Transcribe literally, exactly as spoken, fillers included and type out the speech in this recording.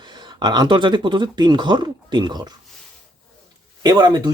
আর আন্তর্জাতিক পদ্ধতি তিন ঘর তিন ঘর। এবার আমি দুই।